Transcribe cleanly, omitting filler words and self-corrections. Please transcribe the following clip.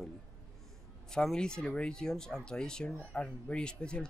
Family celebrations and traditions are very special.